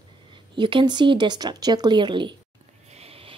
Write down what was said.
You can see the structure clearly.